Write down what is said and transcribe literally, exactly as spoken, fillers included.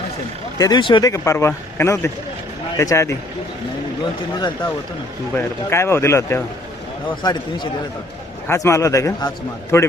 त्या दिवशी होते का परवा का नव्हते त्याच्या आधी? नाही, दोन तीन दिवस झाले तेव्हा होतो ना. बरं बरं. काय भाव दिला होता तेव्हा? तेव्हा साडेतीनशे दिला होता. हाच माल होता का? हाच माल. थोडे.